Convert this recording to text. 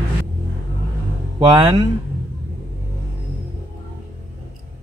1.